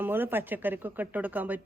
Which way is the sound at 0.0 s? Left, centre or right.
Centre.